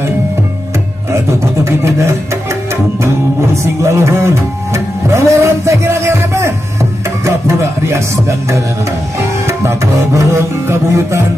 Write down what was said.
Atuh kutu kitu dah. Umbul-umbul sing laluhur. Roworan teh kirang remeh. Gapura rias dangdananana. Tapel beuheung kabuyutan.